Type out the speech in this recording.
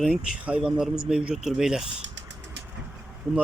Renk hayvanlarımız mevcuttur beyler. Bunlar.